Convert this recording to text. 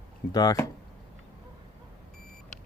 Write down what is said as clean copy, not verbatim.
Dach.